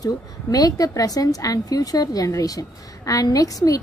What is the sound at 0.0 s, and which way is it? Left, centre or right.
A woman's voice, left.